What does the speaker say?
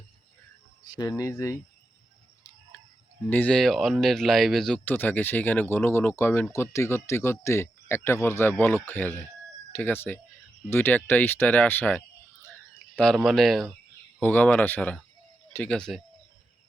সে নিজেই নিজে অন্যের লাইভে যুক্ত থাকে, সেইখানে ঘন ঘন কমেন্ট করতে করতে করতে একটা পর্যায়ে বলক খেয়ে যায়, ঠিক আছে? দুইটা একটা স্টারে আসায় তার মানে হোগা মারা সারা, ঠিক আছে?